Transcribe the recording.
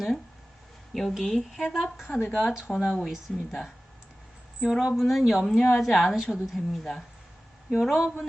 여기 해답 카드가 전하고 있습니다. 여러분은 염려하지 않으셔도 됩니다. 여러분의